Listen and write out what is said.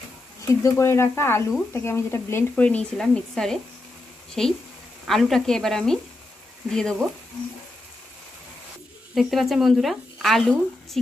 সিদ্ধ করে রাখা আলুটাকে আমি যেটা ব্লেন্ড করে নিয়েছিলাম মিক্সারে, সেই আলুটাকে এবার আমি দিয়ে দেবো। দেখতে পাচ্ছেন বন্ধুরা, আলু,